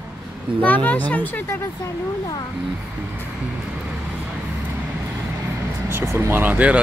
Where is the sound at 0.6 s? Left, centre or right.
Centre.